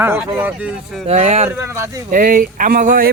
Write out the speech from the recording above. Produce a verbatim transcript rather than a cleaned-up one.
তো আর এই আমাকে।